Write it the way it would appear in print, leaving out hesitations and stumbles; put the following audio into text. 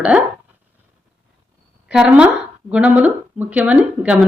కూడా కర్మ గుణములు ముఖ్యమని.